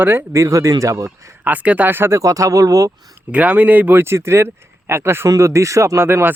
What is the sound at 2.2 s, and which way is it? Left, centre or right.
Speech, right.